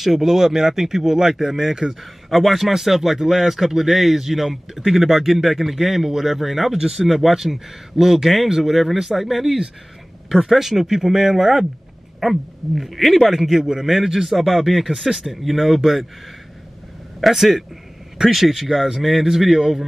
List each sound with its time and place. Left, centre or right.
0.0 s speech: centre
2.2 s speech: centre
2.7 s speech: centre
7.1 s speech: centre
7.3 s speech: centre
8.8 s speech: centre
14.3 s speech: centre
17.2 s speech: centre